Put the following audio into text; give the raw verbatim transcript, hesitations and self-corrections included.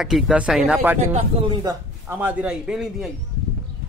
Aqui que tá saindo a parte. Tá ficando linda a madeira aí, bem lindinha aí.